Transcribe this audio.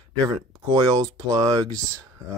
Different coils, plugs,